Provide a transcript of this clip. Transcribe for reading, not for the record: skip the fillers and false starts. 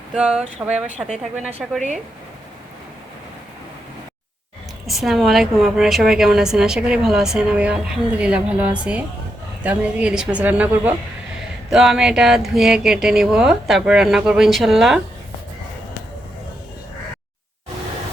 তো সবাই আমার সাথেই থাকবেন আশা করি। আসসালামু আলাইকুম, আপনারা সবাই কেমন আছেন? আশা করি ভালো আছেন। আমি আলহামদুলিল্লাহ ভালো আছি। তো আমি আজকে ইলিশ মাছ রান্না করব। তো আমি এটা ধুয়ে কেটে নিব, তারপর রান্না করব ইনশাল্লাহ।